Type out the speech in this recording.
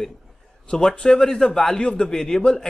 So whatsoever is the value of the variable,